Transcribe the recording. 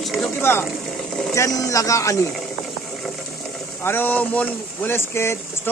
Etu kiba chain laga ani. Aro Mon Village Gate.